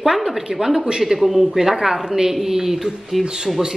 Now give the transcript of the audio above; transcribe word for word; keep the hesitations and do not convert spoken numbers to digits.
Quando? Perché quando cuocete comunque la carne, i, tutto il sugo si